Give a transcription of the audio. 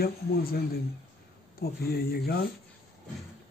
Moins un demi. Donc هي égale.